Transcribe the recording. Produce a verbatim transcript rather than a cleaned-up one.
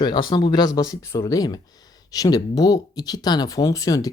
Şöyle, aslında bu biraz basit bir soru değil mi? Şimdi bu iki tane fonksiyon.